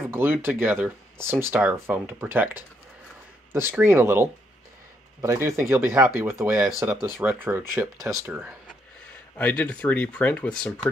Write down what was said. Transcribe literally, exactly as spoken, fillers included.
I've glued together some styrofoam to protect the screen a little, but I do think you'll be happy with the way I've set up this RetroChip tester. I did three D print with some pretty